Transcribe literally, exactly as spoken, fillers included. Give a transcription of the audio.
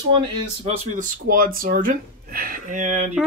This one is supposed to be the squad sergeant, and you